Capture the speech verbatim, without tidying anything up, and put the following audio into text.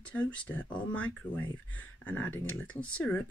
Toaster or microwave and adding a little syrup.